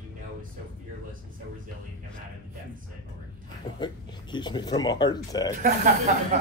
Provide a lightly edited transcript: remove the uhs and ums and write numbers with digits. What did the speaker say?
You know is so fearless and so resilient no matter the deficit or time. Keeps me from a heart attack.